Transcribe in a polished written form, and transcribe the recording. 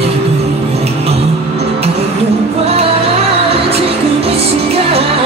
I don't know why 지금 이 순간.